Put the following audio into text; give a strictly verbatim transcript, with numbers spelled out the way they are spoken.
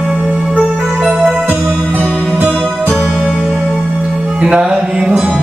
何も。